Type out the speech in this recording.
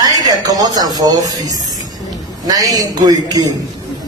Na im dem comot am for office, na im go again.